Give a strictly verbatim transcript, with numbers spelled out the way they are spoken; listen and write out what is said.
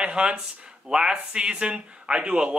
Hunts last season. I do a lot.